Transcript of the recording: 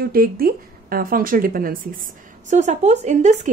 You take the functional dependencies. So suppose in this case,